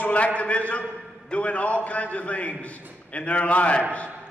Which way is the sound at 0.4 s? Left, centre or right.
Left.